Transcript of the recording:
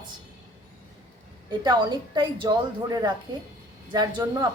এটা অনেকটাই জল ধরে রাখে, যার জন্য।